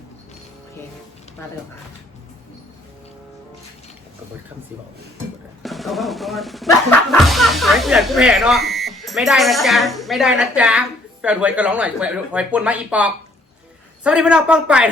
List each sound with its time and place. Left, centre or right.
5.6 s speech: centre